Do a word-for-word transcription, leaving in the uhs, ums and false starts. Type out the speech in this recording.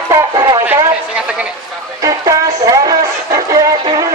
Kita berangkat, kita harus berdoa dulu.